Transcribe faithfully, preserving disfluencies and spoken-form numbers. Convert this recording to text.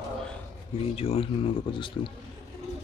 Видео немного подзастыл.